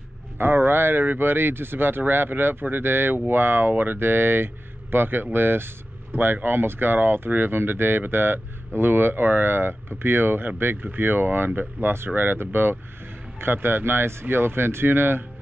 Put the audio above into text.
All right, everybody, just about to wrap it up for today. Wow, what a day. Bucket list, like almost got all three of them today, but that Ulua or Papio, had a big Papio on, but lost it right at the boat. Caught that nice yellowfin tuna.